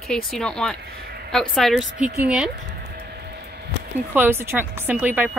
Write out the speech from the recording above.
In case you don't want outsiders peeking in. You can close the trunk simply by